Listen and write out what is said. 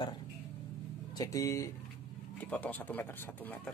Jadi dipotong 1 meter 1 meter.